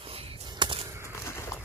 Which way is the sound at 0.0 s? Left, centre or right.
Right.